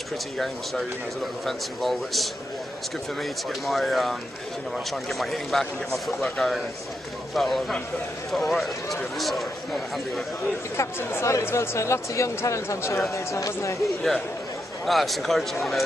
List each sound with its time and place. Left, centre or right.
0.4 s a man's voice: centre
10.8 s speech: left
14.9 s a man's voice: centre